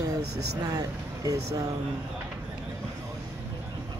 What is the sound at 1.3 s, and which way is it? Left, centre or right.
Speech, right.